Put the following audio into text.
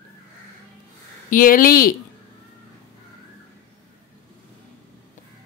எலி.